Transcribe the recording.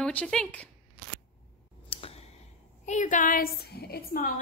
What you think. Hey you guys, it's Molly.